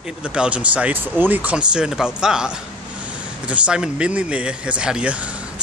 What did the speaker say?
Into the Belgium side. The only concern about that is if Simon Mignolet is ahead of you,